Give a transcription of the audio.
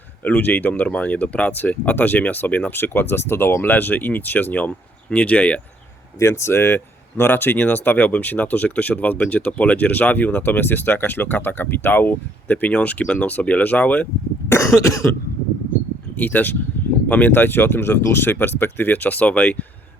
Ludzie idą normalnie do pracy, a ta ziemia sobie na przykład za stodołą leży i nic się z nią nie dzieje. Więc no raczej nie nastawiałbym się na to, że ktoś od Was będzie to pole dzierżawił, natomiast jest to jakaś lokata kapitału, te pieniążki będą sobie leżały. I też pamiętajcie o tym, że w dłuższej perspektywie czasowej